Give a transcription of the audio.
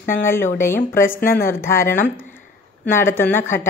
പരീക്ഷണങ്ങളിലൂടെയും പ്രശ്ന നിർദ്ധാരണം നടത്തുന്ന ഘട്ടം.